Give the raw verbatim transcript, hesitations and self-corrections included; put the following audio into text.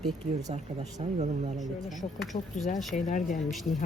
Bekliyoruz arkadaşlar yorumlara lütfen. Şoka çok güzel şeyler gelmiş. Nihal.